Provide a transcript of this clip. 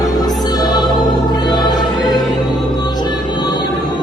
За Україну, Боже.